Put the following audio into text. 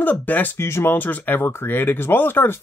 One of the best fusion monsters ever created, because while this card is